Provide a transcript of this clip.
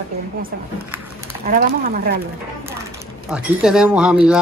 Para que vean cómo se amarra. Ahora vamos a amarrarlo. Aquí tenemos a mi lado.